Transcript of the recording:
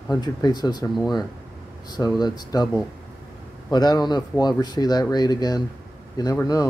100 pesos or more. So that's double. But I don't know if we'll ever see that rate again. You never know.